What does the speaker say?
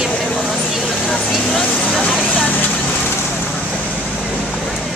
Siempre, por los siglos de los siglos. Amén.